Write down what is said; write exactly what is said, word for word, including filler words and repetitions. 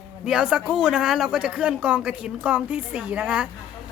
เดี๋ยวสักครู่นะคะ เราก็จะเคลื่อนกองกระถินกองที่สี่นะคะ